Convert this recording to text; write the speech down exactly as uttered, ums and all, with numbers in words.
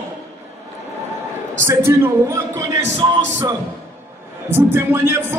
C'est une reconnaissance. Vous témoignez.